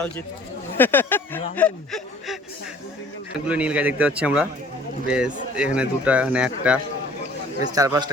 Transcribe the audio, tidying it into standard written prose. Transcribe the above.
উচিত। এগুলো নীল গায়ে দেখতে পাচ্ছি আমরা। বেশ, এখানে দুটা, এখানে একটা, বেশ চার পাঁচটা।